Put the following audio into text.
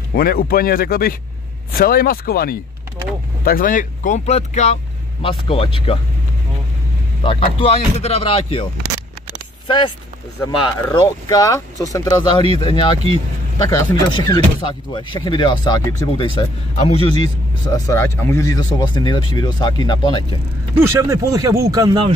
On je úplně, řekl bych, celý maskovaný. No. Takzvaně kompletka maskovačka. No. Tak, aktuálně se teda vrátil z cest z Maroka, co jsem teda zahlíd nějaký. Takhle, já jsem viděl všechny videosáky tvoje, všechny videosáky, připoutej se. A můžu říct, srač, a můžu říct, že to jsou vlastně nejlepší videosáky na planetě. Duševné poruchy vulkan.